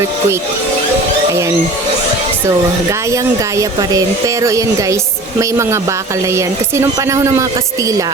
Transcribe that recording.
Earthquake. Ayan. So, gayang-gaya pa rin. Pero ayan guys, may mga bakal na yan. Kasi nung panahon ng mga Kastila,